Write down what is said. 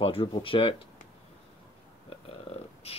Quadruple checked.